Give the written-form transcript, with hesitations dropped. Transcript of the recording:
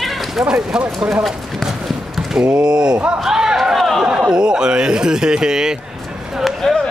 やばいやばい、これやばい。おおおええ。